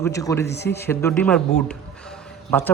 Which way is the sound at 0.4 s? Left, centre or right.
Left.